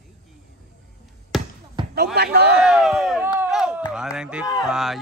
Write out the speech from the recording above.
Đúng banh rồi. Và đang tiếp và.